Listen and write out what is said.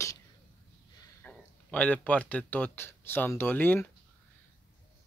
Mai departe tot Sandolin.